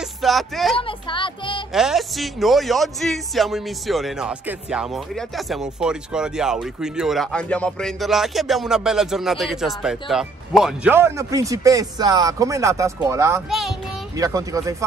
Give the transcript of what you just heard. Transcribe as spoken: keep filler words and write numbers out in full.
State? Come state? Eh sì, noi oggi siamo in missione. No, scherziamo. In realtà siamo fuori scuola di Auri, quindi ora andiamo a prenderla, che abbiamo una bella giornata esatto. che ci aspetta. Buongiorno principessa, com'è andata a scuola? Bene. Mi racconti cosa hai fatto?